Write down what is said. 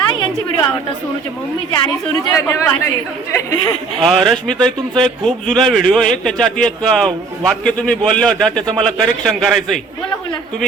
यांचे व्हिडिओ आवडतात, सोनूच्या मम्मीचे आणि सोनूच्या पप्पाचे. रश्मिताई, तुमचा एक खूप जुना व्हिडिओ आहे, त्याच्यात एक वाक्य तुम्ही बोलल्या होत्या, त्याचं मला करेक्शन करायचंय. बोला बोला. तुम्ही.